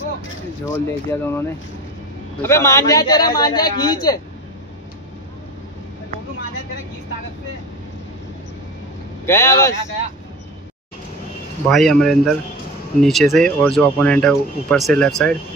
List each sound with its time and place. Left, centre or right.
0.7 s a woman's voice: centre
9.2 s a woman's voice: centre
11.7 s speech: centre